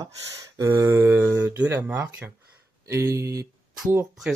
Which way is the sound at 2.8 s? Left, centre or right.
Right.